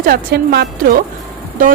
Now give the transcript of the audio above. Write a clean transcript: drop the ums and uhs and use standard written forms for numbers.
চাচ্ছেন মাত্র।